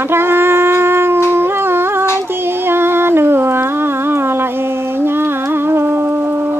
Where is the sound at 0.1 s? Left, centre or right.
Right.